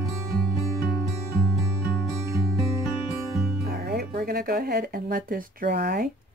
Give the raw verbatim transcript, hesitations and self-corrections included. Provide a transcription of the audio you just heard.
All right, we're gonna go ahead and let this dry.